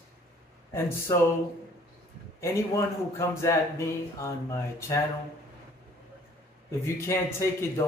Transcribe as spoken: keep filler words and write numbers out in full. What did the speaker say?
And so anyone who comes at me on my channel, if you can't take it, don't.